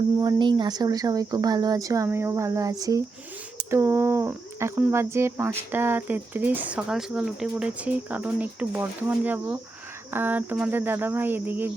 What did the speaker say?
Morning, আশা করি সবাই খুব ভালো আছো, আমিও ভালো আছি। তো এখন বাজে 5:33, সকাল সকাল উঠে পড়েছি কারণ একটু বর্ধমান যাব। আর তোমাদের দাদাভাই এদিকে।